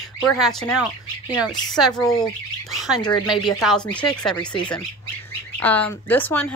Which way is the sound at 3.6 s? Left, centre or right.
Centre.